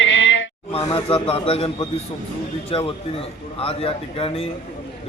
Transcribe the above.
मानाचा दादा गणपती संस्कृतीच्या वतीने आज या ठिकाणी.